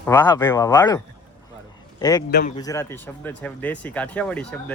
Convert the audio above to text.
વાહ ભાઈ વાહ, વાળું એકદમ ગુજરાતી શબ્દ છે, દેશી કાઠિયાવાડી શબ્દ.